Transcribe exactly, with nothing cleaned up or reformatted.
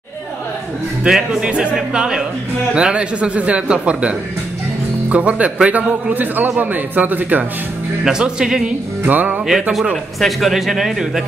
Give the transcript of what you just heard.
To je jako ty jsi mě ptal, jo? Ne, ne, ne, ještě jsem se tě neptal, Forde. Forde, prej tam budou kluci z Alabamy, co na to říkáš? Na soustředění? No, no, prej tam budou. To je škoda, že nejdu, tak.